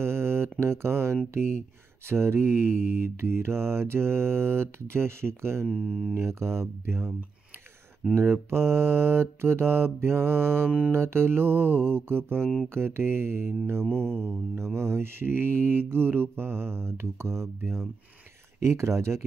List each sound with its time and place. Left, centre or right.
0.0 s a sound: right
1.3 s mantra: right
5.7 s speech: centre
6.1 s mantra: right
8.2 s mantra: right
13.8 s mantra: centre
14.8 s mantra: right